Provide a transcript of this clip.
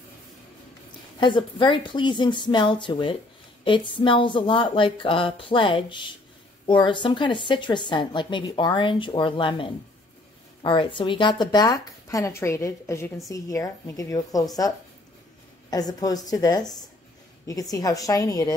Has a very pleasing smell to it. It smells a lot like Pledge or some kind of citrus scent, like maybe orange or lemon. All right, so we got the back penetrated, as you can see here. Let me give you a close-up, as opposed to this. You can see how shiny it is.